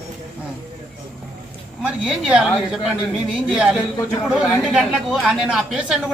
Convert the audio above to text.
మరి ఏం చేయాలి మీరు చెప్పండి, మేము ఏం చేయాలి? ఇప్పుడు 2 గంటలకు నేను ఆ పేషెంట్.